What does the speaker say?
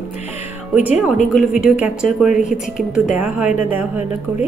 ওই যে অনেকগুলো ভিডিও ক্যাপচার করে রেখেছি, কিন্তু দেওয়া হয় না, দেওয়া হয় না করে।